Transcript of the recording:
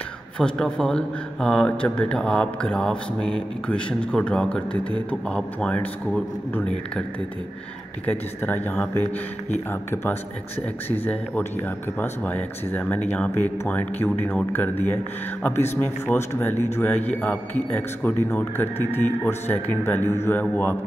First of all, जब बेटा आप ग्राफ्स में इक्वेशंस को ड्रा करते थे तो आप पॉइंट्स को डोनेट करते थे, ठीक है। जिस तरह यहाँ पे ये आपके पास एक्स एक्सिस है और ये आपके पास वाई एक्सिस है। मैंने यहाँ पे एक point Q denote कर दिया है। अब इसमें फर्स्ट वैल्यू जो है ये आपकी एक्स को डिनोट करती थी और सेकंड वैल्यू जो है वो आप।